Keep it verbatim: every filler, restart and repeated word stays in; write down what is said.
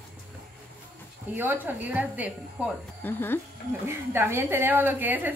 Y ocho libras de frijol. Uh-huh. También tenemos lo que es